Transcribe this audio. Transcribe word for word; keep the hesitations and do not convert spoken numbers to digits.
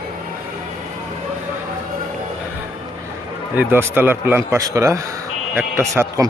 এই দশতলার plan pass করা, একটা ছাদ কম।